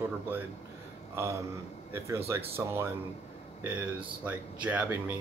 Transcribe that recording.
Shoulder blade. It feels like someone is like jabbing me.